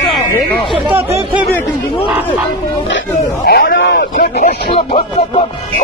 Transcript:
Շղթա թև-թև եք ընկնում։ Արա, չէ, քոշլը փստական։